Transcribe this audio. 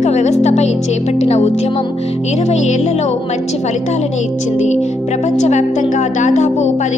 వ్యవస్థపై చేపట్టిన ఉద్యమం 20 ఏళ్లలో మంచి ఫలితాలనే ఇచ్చింది. ప్రపంచవ్యాప్తంగా దాదాపు 10